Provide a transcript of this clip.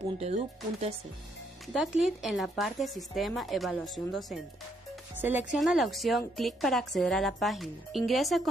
.edu.es. Da clic en la parte Sistema Evaluación Docente. Selecciona la opción Clic para acceder a la página. Ingresa con